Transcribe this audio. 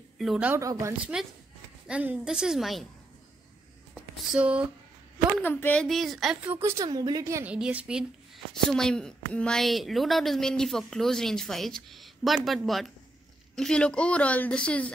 loadout or gunsmith, and this is mine. So don't compare these. I focused on mobility and ADS speed, so my loadout is mainly for close range fights. But if you look overall, this is